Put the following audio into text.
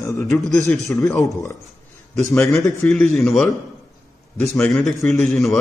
Due to this it should be outward. This magnetic field is inward. This magnetic field is inward.